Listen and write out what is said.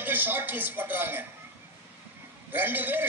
Short list பண்றாங்க. ரெண்டு பேர்.